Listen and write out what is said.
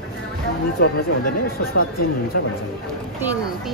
निचोर्नु चाहिँ हुँदैन, यसको स्वाद चेन्ज हुन्छ भन्छ। तिन।